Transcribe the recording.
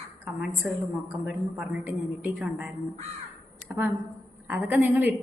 കമൻസുകൾ നോക്കുമ്പോഴെന്ന് പറഞ്ഞിട്ട് ഞാൻ ഇട്ടിട്ടുണ്ടായിരുന്നു. അപ്പം അതൊക്കെ നിങ്ങൾ.